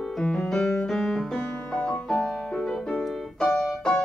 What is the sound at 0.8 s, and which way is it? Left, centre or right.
Piano, centre.